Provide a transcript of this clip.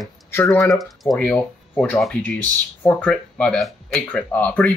Trigger lineup, 4 heal, 4 draw PGs, 4 crit, my bad, 8 crit. Pretty